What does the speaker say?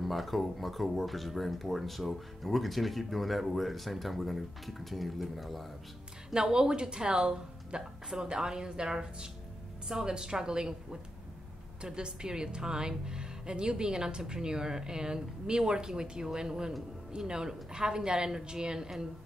My co-workers are very important. So, and we'll continue to keep doing that, but at the same time, we're going to keep continuing living our lives. Now, what would you tell some of the audience that are, some of them struggling with through this period of time, and you being an entrepreneur and me working with you and when, you know, having that energy and